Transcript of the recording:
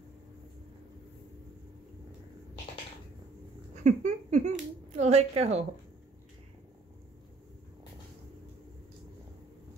Let go.